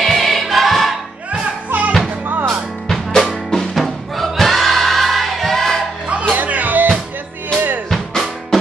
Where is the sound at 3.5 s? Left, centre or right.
Centre.